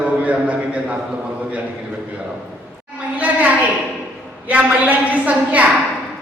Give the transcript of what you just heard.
ओगले यांना की त्यांना आपलं मनोगत या ठिकाणी व्यक्त करावं. महिला ज्या आहेत, या महिलांची संख्या.